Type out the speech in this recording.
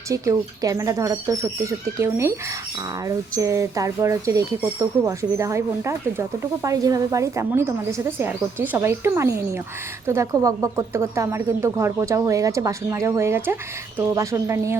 কেউ ক্যামেরা ধরার তো সত্যি সত্যি কেউ নেই। আর হচ্ছে তারপর হচ্ছে রেখে করতেও খুব অসুবিধা হয় ফোনটা। তো যতটুকু পারি যেভাবে পারি তেমনই তোমাদের সাথে শেয়ার করছি, সবাই একটু মানিয়ে নিও। তো দেখো বক বক করতে করতে আমার কিন্তু ঘর পোছাও হয়ে গেছে, বাসন মাজাও হয়ে গেছে। তো বাসনটা নিয়ে।